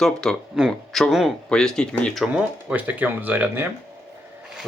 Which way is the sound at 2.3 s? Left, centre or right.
Centre.